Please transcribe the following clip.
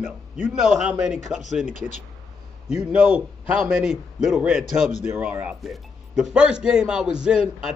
You know how many cups are in the kitchen. You know how many little red tubs there are out there. The first game I was in, I